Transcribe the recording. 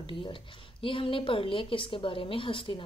Dear. ये हमने पढ़ लिया किसके बारे में, हस्तिनापुर।